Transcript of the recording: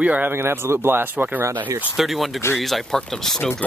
We are having an absolute blast walking around out here. It's 31 degrees. I parked on a snowdrift.